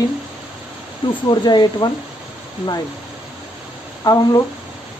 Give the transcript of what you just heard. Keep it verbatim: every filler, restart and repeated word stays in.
To four जा eight one nine. अब हम लोग।